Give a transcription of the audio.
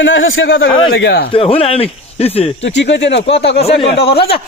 না আজকে কথা কইবে লাগা। তুই হুন আমি হিসে। তুই কি কইতে না কথা কইছে 1 ঘন্টা পর যা।